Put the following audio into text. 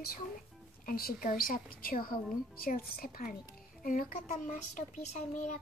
Home, and she goes up to her room, she looks to Pani, and look at the masterpiece I made.